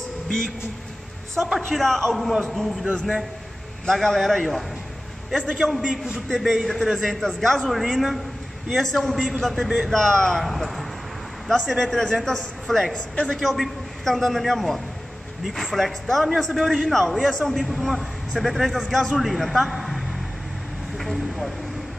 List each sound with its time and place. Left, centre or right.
1.4 s a man's voice: centre
5.7 s a man's voice: centre
13.1 s a woman's voice: centre
13.4 s a man's voice: centre
21.0 s speech: centre